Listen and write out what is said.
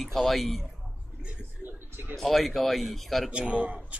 かわいい。かわいいかわいい、ヒカルくんを。